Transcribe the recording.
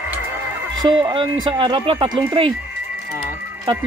So, ang isang araw pala, tatlong tray. Ah. Tatlo.